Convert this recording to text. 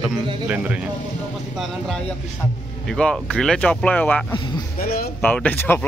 Lendernya. Terus dipangan rayap pisan. Iki kok grile coplok ya, Pak? Baute coplok.